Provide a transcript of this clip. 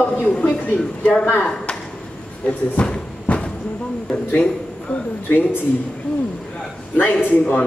Of you, quickly, Jeremiah. It is 20, 19 on.